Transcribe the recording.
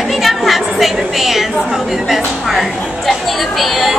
I think I would have to say the fans, probably the best part. Definitely the fans.